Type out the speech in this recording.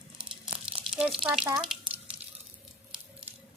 তেজপাতা।